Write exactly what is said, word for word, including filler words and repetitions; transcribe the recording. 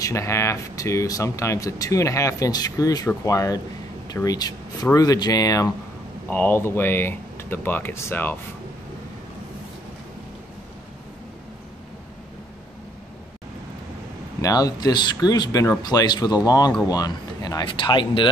And a half to sometimes a two and a half inch screws required to reach through the jamb all the way to the buck itself. Now that this screw's been replaced with a longer one and I've tightened it